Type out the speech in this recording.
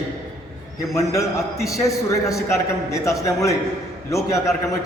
हे मंडळ अतिशय सुरेख असे कार्यक्रम देत असल्यामुळे लोक या कार्यक्रमात.